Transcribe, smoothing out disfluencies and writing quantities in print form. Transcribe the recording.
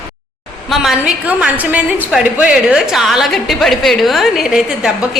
మా మన్విక్ మంచం మీద నుంచి పడిపోయాడు, చాలా గట్టి పడిపోయాడు. నేనైతే దెబ్బకి.